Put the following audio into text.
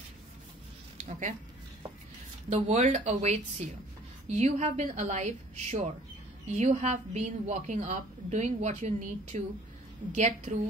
Okay. The world awaits you. You have been alive, sure. You have been walking up, doing what you need to get through.